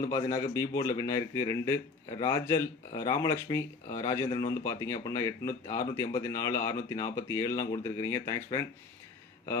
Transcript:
வந்து பார்த்தீங்கன்னாக்க பி போர்டில் வின் ஆயிருக்கு 2. ராமலக்ஷ்மி ராஜேந்திரன் வந்து பார்த்தீங்க அப்படின்னா 684, 647லாம் கொடுத்துருக்கிறீங்க. Thanks friend.